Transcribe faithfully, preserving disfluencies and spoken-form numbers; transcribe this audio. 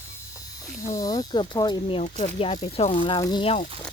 โอ้ยเกือบพออีเหมียวเกือบยายไปส่งเราเงี้ยว